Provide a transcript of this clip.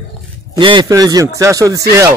E aí, Fernandinho, o que você achou desse réu?